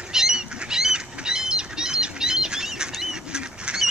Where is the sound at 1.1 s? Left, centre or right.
Centre.